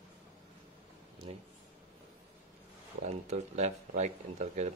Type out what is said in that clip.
Ini one touch left right interchangeable.